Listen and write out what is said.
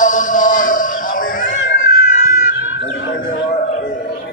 النار۔ آمین۔